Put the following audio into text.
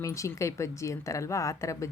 ಮೆಣಸಿನ್ಕಾಯಿ ಬಜ್ಜಿ ಅಂತಾರಲ್ವ, ಆ ಥರ ಬಜ್ಜಿ.